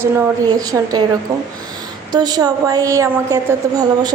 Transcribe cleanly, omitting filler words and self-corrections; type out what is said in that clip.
জন্য ওর রিয়াকশনটা এরকম। তো সবাই আমাকে এত এত ভালোবাসা।